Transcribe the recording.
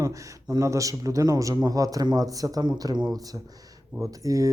Нам треба, щоб людина вже могла триматися там, утримуватися. От. І